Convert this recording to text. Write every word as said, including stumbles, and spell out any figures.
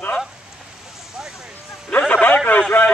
There's a bike race right.